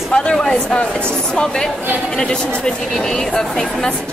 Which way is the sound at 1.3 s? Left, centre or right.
Centre.